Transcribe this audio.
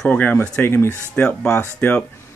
Program is taking me step by step.